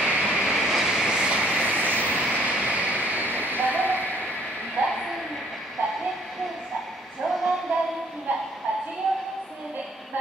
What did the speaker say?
まもなく2番線に各駅停車湘南台行きが8両編成で。